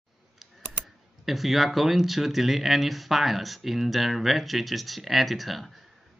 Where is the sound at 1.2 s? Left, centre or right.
Centre.